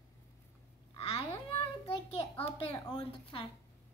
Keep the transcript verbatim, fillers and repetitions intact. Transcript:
I don't know if they get open all the time.